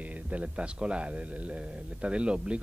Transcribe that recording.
dell'età scolare, l'età dell'obbligo.